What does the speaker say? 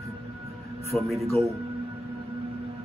For me to go.